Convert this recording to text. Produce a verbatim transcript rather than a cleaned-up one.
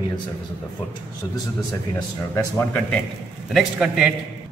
Medial surface of the foot. So this is the saphenous nerve. That's one content. The next content.